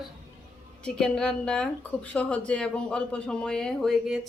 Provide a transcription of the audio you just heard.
Chicken রান্না খুব সহজে এবং অল্প সময়ে হয়ে গিয়েছে।